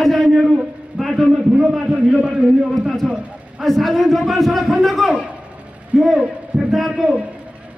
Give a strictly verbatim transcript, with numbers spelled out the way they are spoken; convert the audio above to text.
आज हामीहरू बाटोमा धुलो बाटो हिलो बाटो हिँड्ने अवस्था छ। आज सालुनी जोरपान सडक खण्डको यो ठेकदारको।